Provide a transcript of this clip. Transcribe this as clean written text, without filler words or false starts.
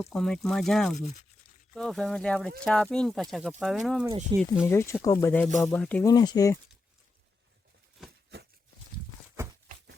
કોમેન્ટમાં જણાવજો. તો ફેમિલી, આપણે ચા પીને પાછા કપા વીણવા મળે છીએ. તમે જોઈ શકો, બધા બાબા વીણે છે.